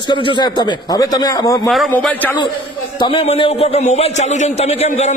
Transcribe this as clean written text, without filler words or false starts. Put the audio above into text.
કરું છું સાહેબ. તમે હવે તમે મારો મોબાઈલ ચાલુ, તમે મને એવું કહો કે મોબાઈલ ચાલુ છે ને તમે કેમ ગરમ?